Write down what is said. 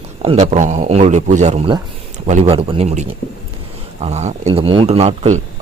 And அப்புறம் உங்களுடைய பூஜா ரூமில் வழிபாடு பண்ணி முடிங்க. ஆனால் இந்த 3 நாட்கள்